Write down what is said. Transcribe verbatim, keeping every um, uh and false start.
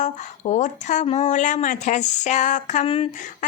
ఊర్ధ్వమూలమధశాఖం.